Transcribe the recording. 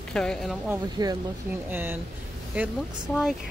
Okay, and I'm over here looking, and it looks like